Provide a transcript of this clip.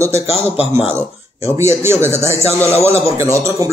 No te caso, pasmado. Esos billetillos que te estás echando a la bola porque nosotros.